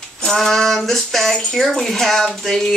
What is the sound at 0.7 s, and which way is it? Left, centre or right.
Speech, centre.